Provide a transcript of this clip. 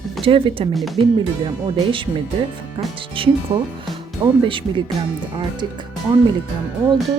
C vitamini 1000 mg, o değişmedi. Fakat çinko 15 mg'dı, artık 10 mg oldu.